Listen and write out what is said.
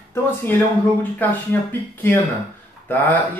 Então assim, ele é um jogo de caixinha pequena, tá? E